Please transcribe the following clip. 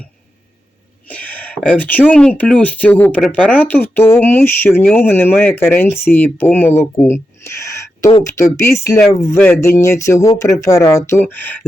В чому плюс цього препарату? В тому, що в нього немає каренції по молоку. Тобто після введення цього препарату